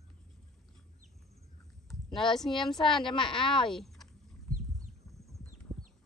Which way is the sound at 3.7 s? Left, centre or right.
Centre.